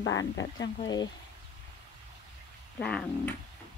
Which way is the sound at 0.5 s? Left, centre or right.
Centre.